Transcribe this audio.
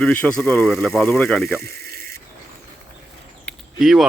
ഒരു വിശ്വാസക്കുറവ് വരില്ല. അപ്പോൾ അതുകൂടെ കാണിക്കാം. ഈ.